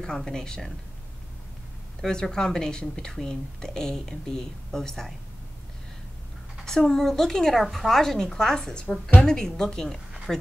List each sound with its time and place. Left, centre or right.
0.0 s speech: centre
2.0 s speech: centre
6.6 s speech: centre